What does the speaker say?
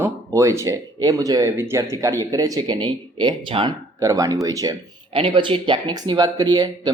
હોય છે. એ મુજબ વિદ્યાર્થી કાર્ય કરે છે કે નહીં એ જાણ કરવાની હોય છે. એની પછી ટેકનિક્સની વાત કરીએ તો.